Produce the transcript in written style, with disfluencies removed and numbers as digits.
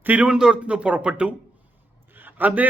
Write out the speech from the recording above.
തിരുവനന്തപുരത്ത് നിന്ന് പുറപ്പെട്ടു. അതേ.